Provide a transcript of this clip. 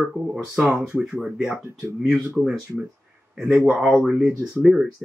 Or songs which were adapted to musical instruments, and they were all religious lyrics.